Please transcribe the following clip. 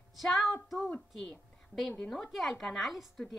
Ciao a tutti! Benvenuti al canale Studi.